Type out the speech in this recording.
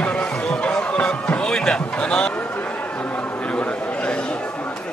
Govinda.